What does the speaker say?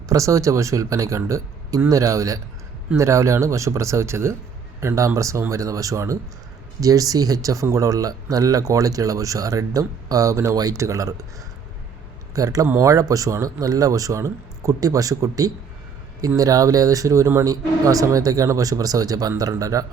പ്രസവിച്ച പശു വിൽപ്പനയ്ക്കുണ്ട്. ഇന്ന് രാവിലെയാണ് പശു പ്രസവിച്ചത്. രണ്ടാം പ്രസവം വരുന്ന പശുവാണ്. ജേഴ്സി HFും കൂടെ ഉള്ള നല്ല ക്വാളിറ്റിയുള്ള പശുവാണ്. റെഡും പിന്നെ വൈറ്റ് കളറ് കേരള മോഴ പശുവാണ്. നല്ല പശുവാണ്. കുട്ടി പശുക്കുട്ടി. ഇന്ന് രാവിലെ ഏകദേശം ഒരു 1 മണി ആ സമയത്തൊക്കെയാണ് പശു പ്രസവിച്ചത്. 12:30.